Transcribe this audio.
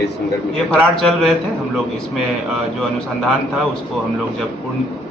ये फरार चल रहे थे। हम लोग इसमें जो अनुसंधान था उसको हम लोग जब पूर्ण